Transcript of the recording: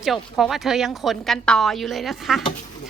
จบ เพราะว่าเธอยังขนกันต่ออยู่เลยนะคะ